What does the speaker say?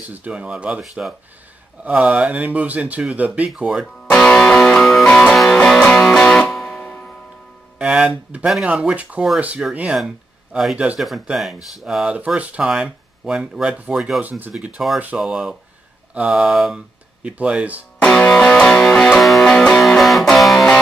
Is doing a lot of other stuff. And then he moves into the B chord. And depending on which chorus you're in, he does different things. The first time, when right before he goes into the guitar solo, he plays.